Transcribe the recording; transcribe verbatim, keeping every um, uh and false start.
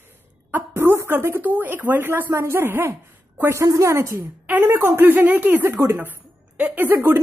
अब प्रूफ कर दे कि तू एक world class manager है, क्वेश्चंस नहीं आने चाहिए। एंड में कंक्लूजन है कि is it good enough, is it good.